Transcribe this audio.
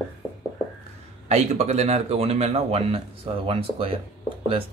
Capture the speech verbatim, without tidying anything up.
ஐக்கு பக்கத்தில் என்ன இருக்குது? ஒன்று மேல்னா ஒன்று. ஸோ அது one square plus.